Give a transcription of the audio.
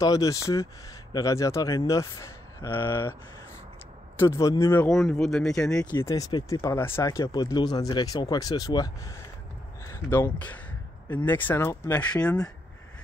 Dessus, le radiateur est neuf. Tout va numéro 1 au niveau de la mécanique, il est inspecté par la SAAQ, il n'y a pas de l'eau en direction, quoi que ce soit. Donc, une excellente machine.